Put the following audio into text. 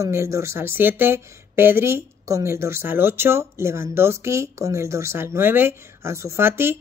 Con el dorsal 7, Pedri con el dorsal 8, Lewandowski con el dorsal 9, Ansu Fati.